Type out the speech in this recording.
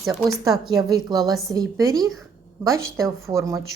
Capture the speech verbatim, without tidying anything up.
Ось так я виклала свій пиріг, бачите, у формочку.